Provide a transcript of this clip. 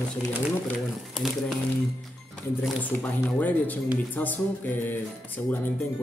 Sería uno, pero bueno, entren en su página web y echen un vistazo, que seguramente encuentren.